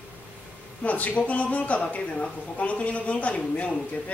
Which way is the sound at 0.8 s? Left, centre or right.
Left.